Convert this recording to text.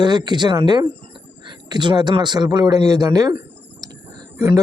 Kitchen అండి. Kitchen అయితే మనకు సెల్ఫ్లు ఇవ్వడం జరిగిందండి. విండో.